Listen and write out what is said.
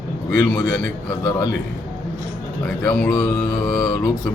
वेलमध्ये अनेक खासदार आले आणि त्यामुळं लोकसभे.